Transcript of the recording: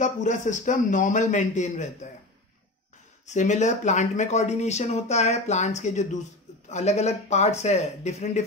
का पूरा system normal maintain रहता है। सिमिलर प्लांट में कोऑर्डिनेशन होता है, प्लांट्स के जो अलग अलग पार्ट्स है, डिफरेंट।